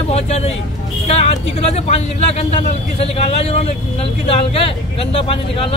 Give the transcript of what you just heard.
बहुत ज़्यादा ही। क्या आरती किलो से पानी निकला, गंदा नलकी से निकाला, जिन्होंने नलकी डाल के गंदा पानी निकाला।